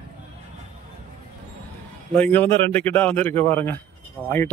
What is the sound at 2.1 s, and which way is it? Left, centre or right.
Speech, centre.